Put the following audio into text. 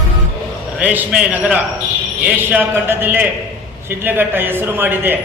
ರೇಷ್ಮೆ ನಗರ, ಏಷ್ಯಾ ಖಂಡದಲ್ಲೇ ಶಿಡ್ಲಘಟ್ಟ ಹೆಸರು ಮಾಡಿದೆ.